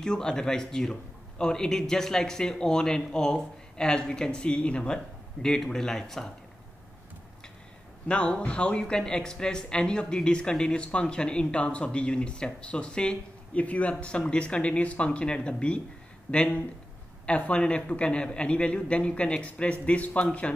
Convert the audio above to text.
Cube, otherwise 0. Or it is just like say on and off, as we can see in our day-to-day lives are there. Now how you can express any of the discontinuous function in terms of the unit step. So say if you have some discontinuous function at the b, then f1 and f2 can have any value, then you can express this function.